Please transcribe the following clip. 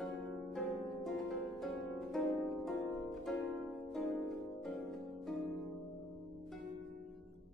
(no speech)